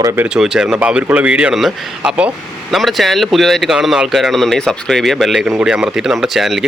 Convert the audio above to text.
കുറേ പേര് ചോദിച്ചായിരുന്നു. അപ്പോൾ അവർക്കുള്ള വീഡിയോ ആണെന്ന്. അപ്പോൾ നമ്മുടെ ചാനൽ പുതിയതായിട്ട് കാണുന്ന ആൾക്കാരാണെന്നുണ്ടെങ്കിൽ സബ്സ്ക്രൈബ് ചെയ്യുക, ബെല്ലൈക്കൺ കൂടി അമർത്തിയിട്ട് നമ്മുടെ ചാനലിലേക്ക്.